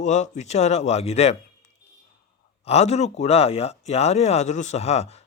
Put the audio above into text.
ವಿಚಾರವಾಗಿದೆ. ಆದರೂ ಕೂಡ ಯಾರೇ ಆದರೂ ಸಹ.